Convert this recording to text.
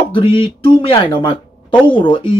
3 2မရရင်တော့မှ3ကိုတော့